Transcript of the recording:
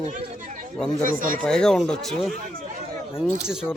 100 రూపాయల పైగా ఉండొచ్చు. మంచి.